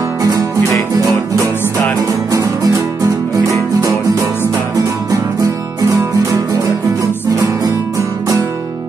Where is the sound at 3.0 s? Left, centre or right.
Right.